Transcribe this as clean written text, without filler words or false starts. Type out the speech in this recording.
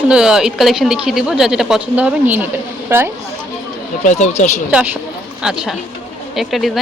সুন্দর ঈদ কালেকশন দেখিয়ে দিব, যা যেটা পছন্দ হবে নিয়ে নেবেন। প্রাইস? প্রাইস থাকবে 400 টাকা। 400। আচ্ছা, একটা ডিজাইন।